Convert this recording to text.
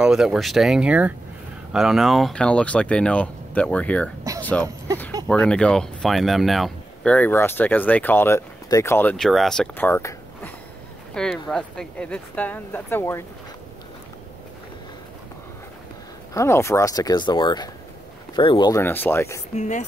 That we're staying here. I don't know. Kind of looks like they know that we're here. So we're gonna go find them now. Very rustic, as they called it. They called it Jurassic Park. Very rustic. That's a word. I don't know if rustic is the word. Very wilderness-like.